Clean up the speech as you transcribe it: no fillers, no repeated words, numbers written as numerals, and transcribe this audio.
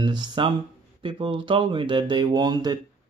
Some people told me that they wanted